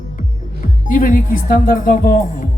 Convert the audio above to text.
I wyniki standardowo.